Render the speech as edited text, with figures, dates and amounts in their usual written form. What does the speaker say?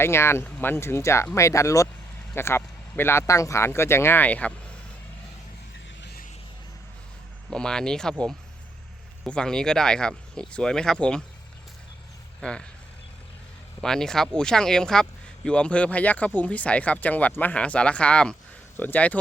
งานมันถึงจะไม่ดันรถนะครับ เวลาตั้งผานก็จะง่ายครับ ประมาณนี้ครับผม ดูฝั่งนี้ก็ได้ครับสวยไหมครับผม ประมาณนี้ครับอู่ช่างเอ็มครับ อยู่อำเภอพยัคฆภูมิพิสัยครับ จังหวัดมหาสารคาม สนใจโทร